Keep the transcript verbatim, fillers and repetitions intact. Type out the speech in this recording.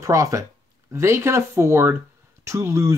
Profit. They can afford to lose.